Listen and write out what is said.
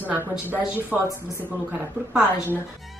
A quantidade de fotos que você colocará por página.